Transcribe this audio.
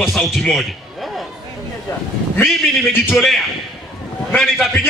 Sauti moja. Mimi nimejitolea na nitapiga.